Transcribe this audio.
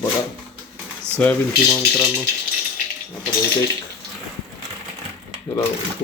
बघा सोयाबीन किमा मित्रांनो, आता बहुतेक याला.